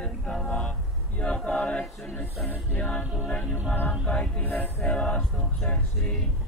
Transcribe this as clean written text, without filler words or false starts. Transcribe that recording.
Joka olet synnyttänyt ihan tulen Jumalan kaikille pelastukseksi.